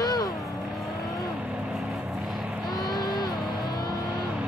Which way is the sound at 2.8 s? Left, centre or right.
Left.